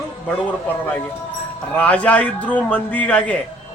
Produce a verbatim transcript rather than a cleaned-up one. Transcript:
ಬಡವರ ಪರವಾಗಿ, ರಾಜ ಇದ್ರು ಮಂದಿಗಾಗಿ.